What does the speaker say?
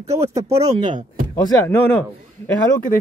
Acabó esta poronga. O sea, no, no. Es algo que